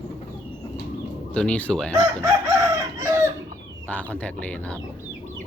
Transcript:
ตัวนี้สวยนะครับตัวนี้ ตาคอนแทคเลนส์นะครับ